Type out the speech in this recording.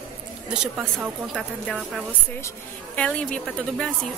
Deixa eu passar o contato dela para vocês. Ela envia para todo o Brasil.